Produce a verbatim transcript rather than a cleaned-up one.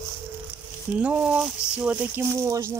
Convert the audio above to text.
Но все-таки можно.